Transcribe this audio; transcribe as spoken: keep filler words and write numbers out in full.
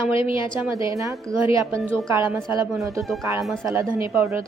त्यामुळे मी याच्यामध्ये ना घरी आपण जो काळा मसाला बनवतो तो काळा मसाला, धने पावडर.